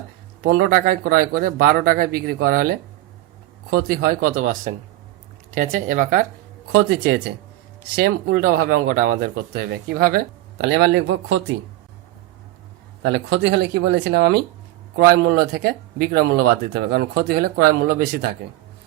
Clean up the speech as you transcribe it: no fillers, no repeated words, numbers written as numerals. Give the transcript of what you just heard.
15 টাকায় ক্রয় করে 12 টাকায় বিক্রি করা হলে ক্ষতি হয় কত পার্সেন্ট? ঠিক আছে, এবারকার ক্ষতি চেয়েছে। সেম উল্টোভাবে অঙ্কটা আমাদের করতে হবে। কিভাবে? তাহলে এবার লিখবো ক্ষতি। তাহলে ক্ষতি হলে কি বলেছিলাম আমি? ক্রয় মূল্য থেকে বিক্রয় মূল্য বাদ দিতে হবে, কারণ ক্ষতি হলে ক্রয় মূল্য বেশি থাকে।